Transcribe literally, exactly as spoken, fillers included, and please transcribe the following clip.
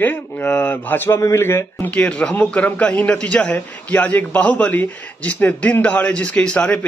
भाजपा में मिल गए। उनके रहमो करम का ही नतीजा है कि आज एक बाहुबली जिसने दिन दहाड़े जिसके इशारे पे।